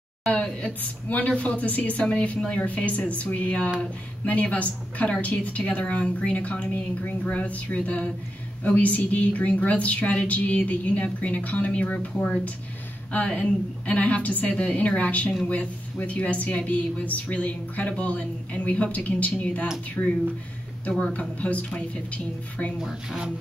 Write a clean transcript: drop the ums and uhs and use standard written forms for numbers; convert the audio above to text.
It's wonderful to see so many familiar faces. We, many of us cut our teeth together on green economy and green growth through the OECD Green Growth Strategy, the UNEP Green Economy Report, and I have to say the interaction with USCIB was really incredible, and we hope to continue that through the work on the post-2015 framework.